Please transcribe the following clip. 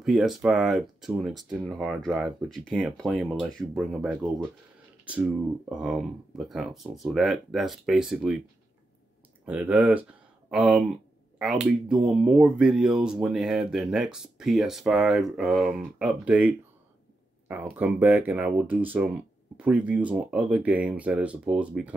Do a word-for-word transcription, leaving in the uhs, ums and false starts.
P S five to an extended hard drive, but you can't play them unless you bring them back over to um, the console. So that that's basically what it does. Um, I'll be doing more videos when they have their next P S five um, update. I'll come back and I will do some previews on other games that are supposed to be coming.